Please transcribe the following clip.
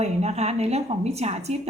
นะคะ ในเรื่องของมิจฉาชีพ